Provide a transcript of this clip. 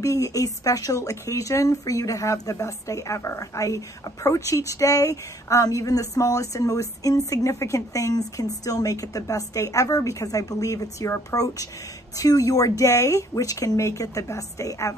Be a special occasion for you to have the best day ever. I approach each day, even the smallest and most insignificant things can still make it the best day ever, because I believe it's your approach to your day which can make it the best day ever.